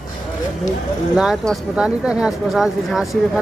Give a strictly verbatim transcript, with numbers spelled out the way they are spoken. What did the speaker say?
नहीं लाए तो अस्पताल ही तक है, अस्पताल से झांसी रेफर।